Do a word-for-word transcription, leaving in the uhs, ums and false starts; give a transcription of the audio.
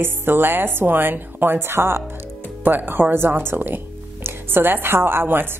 It's the last one on top, but horizontally. So that's how I want